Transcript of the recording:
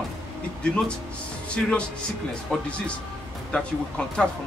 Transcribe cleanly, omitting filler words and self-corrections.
It denotes serious sickness or disease that you will contact from.